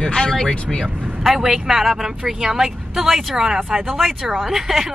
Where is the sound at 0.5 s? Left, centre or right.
Left.